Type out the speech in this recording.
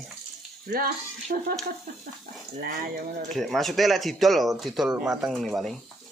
Lah. Lah ya ngono. Maksudnya lek didol lho, didol mateng ini paling.